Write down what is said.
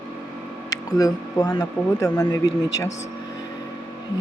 Коли погана погода, в мене вільний час.